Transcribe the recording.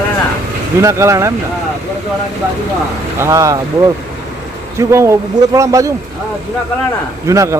જૂના કલાણા એમ ને? હા, બોરતવાડાની બાજુમાં. હા, બોલો, શું કહું, બુરતવાળા બાજુ? હા, જૂના કલાણા. જૂના કલાણા.